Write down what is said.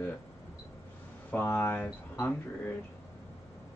500.